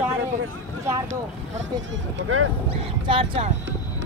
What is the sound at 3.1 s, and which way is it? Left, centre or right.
Speech, right.